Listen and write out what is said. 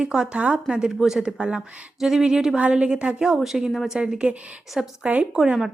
কথা আপনাদের বোঝাতে পারলাম। যদি ভিডিওটি ভালো লেগে থাকে অবশ্যই কিন্তু আমার চ্যানেলটিকে সাবস্ক্রাইব করে আমার।